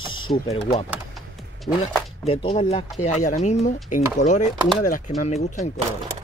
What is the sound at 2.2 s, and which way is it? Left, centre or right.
Speech, left.